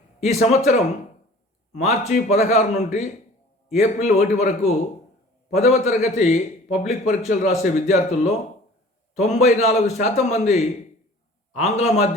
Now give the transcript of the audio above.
ఈ సంవత్సరం మార్చి 16 నుండి ఏప్రిల్ 1 వరకు 10వ తరగతి పబ్లిక్ పరీక్షలు రాసే విద్యార్థుల్లో 94% మంది ఆంగ్ల మాధ్యమం.